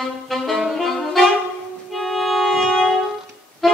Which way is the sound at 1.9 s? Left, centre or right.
Centre.